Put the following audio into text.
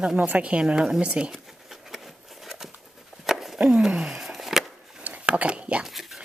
Don't know if I can or not. Let me see. Okay, yeah.